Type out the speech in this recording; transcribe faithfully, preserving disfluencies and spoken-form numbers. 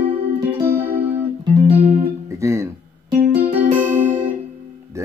Again.